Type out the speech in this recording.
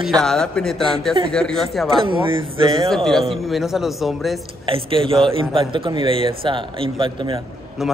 Mirada penetrante así de arriba hacia abajo. Los hace sentir así menos a los hombres. Es que yo impacto con mi belleza. Impacto, mira.